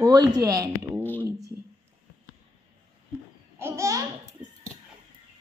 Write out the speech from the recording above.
ওই যে অ্যান্ট, ওই যে।